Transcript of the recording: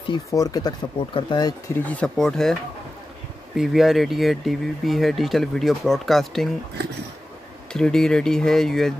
4K तक support करता है, 3G support है, PVR ready है, DVB है, digital video broadcasting, 3D ready है, USB।